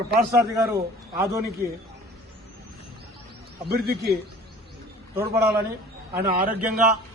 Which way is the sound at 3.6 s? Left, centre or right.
Right.